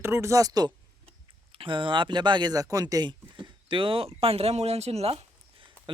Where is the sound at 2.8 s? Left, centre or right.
Right.